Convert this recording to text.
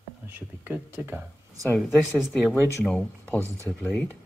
I should be good to go. So this is the original positive lead.